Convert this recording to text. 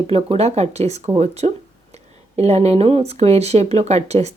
కూడా కట్ చేసుకోవచ్చు. ఇలా నేను స్క్వేర్ షేప్లో కట్ చేస్తాను.